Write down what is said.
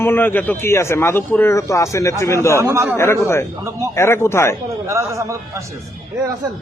সমন্বয়কে তো কি আছে, মাধবপুরের তো আছে নেতৃবৃন্দ, এরা কোথায়? এরা কোথায়? এরা আমাদের পাশে আছে।